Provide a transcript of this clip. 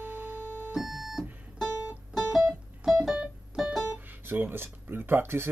So let's practice.